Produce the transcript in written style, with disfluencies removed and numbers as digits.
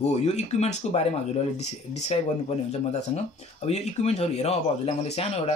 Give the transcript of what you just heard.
हो, यो इक्विपमेन्ट्सको बारेमा हजुरहरूले डिस्क्राइब गर्नुपर्ने हुन्छ मजासँग। अब यो इक्विपमेन्ट्सहरू हेरौँ। अब हजुरलाई मैले सानो एउटा।